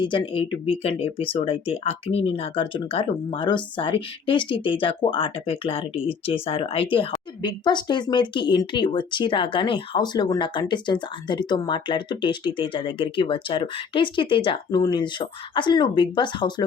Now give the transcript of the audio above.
Season 8 weekend episode అయితే అక్కినేని నాగార్జున గారు మరోసారి టేస్టీ తేజకు ఆటపై క్లారిటీ ఇచ్చేశారు. అయితే big boss stage మీదకి ఎంట్రీ వచ్చి రాగానే హౌస్లో ఉన్న కంటెస్టెంట్స్ అందరితో మాట్లాడుతూ టేస్టీ తేజ దగ్గరికి వచ్చారు. టేస్టీ తేజ, నువ్వు నిల్చో, అసలు నువ్వు బిగ్ బాస్ హౌస్లో.